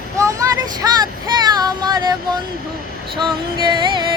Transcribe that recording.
তোমার সাথে আমার বন্ধু সঙ্গে।